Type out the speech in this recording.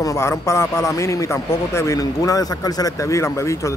Me bajaron para la mínima y tampoco te vi. Ninguna de esas cárceles te vi, lambebicho.